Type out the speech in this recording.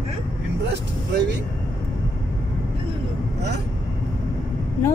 Interest driving? No. Huh? No.